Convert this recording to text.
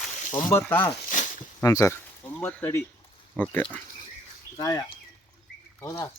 9? ಹಾಂ ಸರ್. 9 ಅಡಿ. ಓಕೆ. ಗಾಯ ಹೌದಾ?